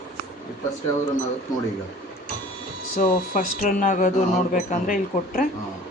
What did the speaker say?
First ಯಾವ್ದು run ಆಗುತ್ತೆ ನೋಡಿ ಈಗ. So first run ಆಗೋದು ನೋಡಬೇಕಂದ್ರೆ ಇಲ್ಲಿ ಕೊಟ್ಟರೆ. ಹಾಂ.